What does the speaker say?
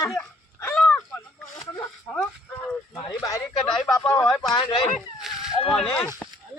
મારી બારી કઢાઈ બાપા હોય પાસે રહી. ઓને.